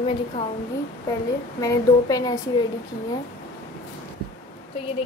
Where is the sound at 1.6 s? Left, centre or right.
Centre.